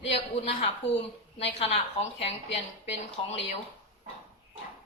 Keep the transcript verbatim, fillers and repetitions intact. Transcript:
เรียกอุณหภูมิในขณะของแข็งเปลี่ยนเป็นของเหลว